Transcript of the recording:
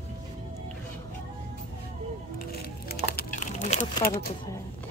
월드가루도 사야 돼.